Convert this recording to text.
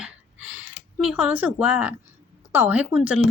มีความรู้สึกว่า ต่อให้คุณจะ